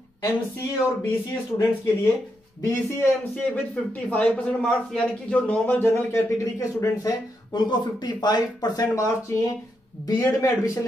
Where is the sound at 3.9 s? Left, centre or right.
Left.